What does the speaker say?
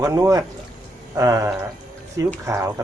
ว่านวด ซีอิ๊วขาวกับ